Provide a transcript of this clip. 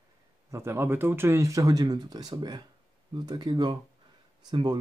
Zatem, aby to uczynić, przechodzimy tutaj sobie do takiego symbolu.